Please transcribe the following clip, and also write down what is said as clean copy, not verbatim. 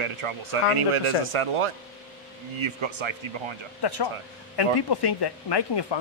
Out of trouble. So anywhere there's a satellite, you've got safety behind you. That's right. So, and people think that making a phone